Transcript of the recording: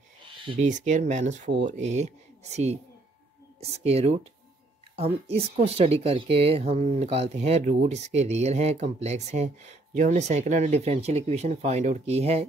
b square minus 4ac square root। हम इसको study करके हम निकालते हैं रूट इसके रियल हैं, कम्प्लेक्स हैं। जो हमने second order differential equation find out की है।